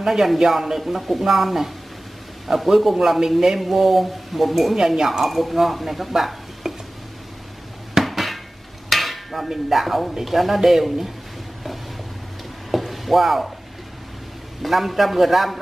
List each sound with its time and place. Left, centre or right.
0.0 s speech: centre
5.2 s speech: centre
8.0 s dishes: centre
10.2 s speech: centre
12.7 s a sound: centre
14.6 s speech: centre